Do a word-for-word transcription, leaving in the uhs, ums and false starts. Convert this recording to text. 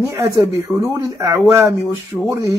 بحلول الأعوام والشهور.